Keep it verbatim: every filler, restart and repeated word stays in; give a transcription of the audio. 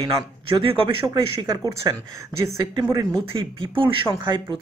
নন। যদিও গবেষকরাই স্বীকার করছেন যে সেপ্টেম্বরের মধ্যেই বিপুল সংখ্যায়।